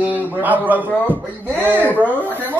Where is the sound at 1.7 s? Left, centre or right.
Left.